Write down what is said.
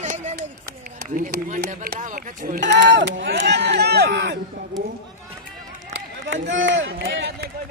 Double रहा वक्त छोड़।